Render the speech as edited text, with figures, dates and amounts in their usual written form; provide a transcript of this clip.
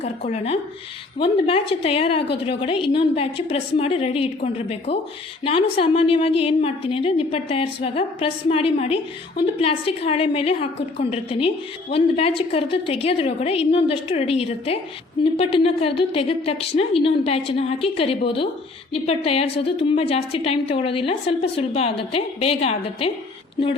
ಕರ್ಕೊಳ್ಳೋಣ. ಒಂದು ಬ್ಯಾಚ್ ತಯಾರಾಗೋದ್ರೊಳಗಡೆ ಇನ್ನೊಂದು batch press ಮಾಡಿ ರೆಡಿ ಇಟ್ಕೊಂಡಿರಬೇಕು. ನಾನು ಸಾಮಾನ್ಯವಾಗಿ ಏನು ಮಾಡ್ತೀನಿ ಅಂದರೆ, ನಿಪ್ಪಟ್ಟು ತಯಾರಿಸುವಾಗ ಪ್ರೆಸ್ ಮಾಡಿ ಮಾಡಿ ಒಂದು ಪ್ಲಾಸ್ಟಿಕ್ ಹಾಳೆ ಮೇಲೆ ಹಾಕಿಟ್ಕೊಂಡಿರ್ತೀನಿ. ಒಂದು ಬ್ಯಾಚ್ ಕರೆದು ತೆಗೆಯೋದ್ರೊಳಗಡೆ ಇನ್ನೊಂದಷ್ಟು ರೆಡಿ ಇರುತ್ತೆ. ನಿಪ್ಪಟ್ಟನ್ನು ಕರೆದು ತೆಗೆದ ತಕ್ಷಣ ಇನ್ನೊಂದು ಬ್ಯಾಚನ್ನು ಹಾಕಿ ಕರಿಬೋದು. ನಿಪ್ಪಟ್ಟು ತಯಾರಿಸೋದು ತುಂಬ ಜಾಸ್ತಿ ಟೈಮ್ ತೊಗೊಳ್ಳೋದಿಲ್ಲ, ಸ್ವಲ್ಪ ಸುಲಭ ಆಗುತ್ತೆ, ಬೇಗ ಆಗುತ್ತೆ. ನೋಡಿ.